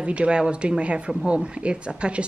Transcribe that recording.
Video where I was doing my hair from home. It's a purchase.